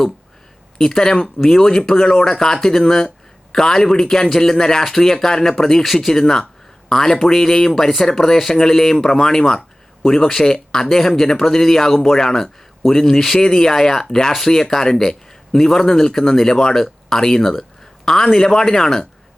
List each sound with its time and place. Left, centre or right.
0.8 s a man's voice: centre